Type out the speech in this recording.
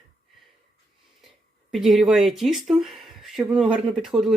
Підігріває тісто, щоб воно гарно підходило.